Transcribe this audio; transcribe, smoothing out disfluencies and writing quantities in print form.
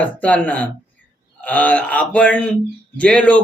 असताना आपण जे लोक.